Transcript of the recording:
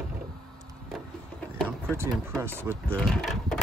Yeah, I'm pretty impressed with the